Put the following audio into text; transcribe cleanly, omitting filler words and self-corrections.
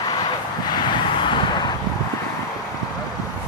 (no speech)